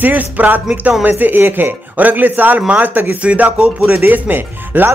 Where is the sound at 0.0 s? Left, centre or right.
Right.